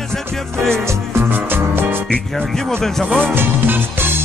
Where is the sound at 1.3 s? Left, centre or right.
Right.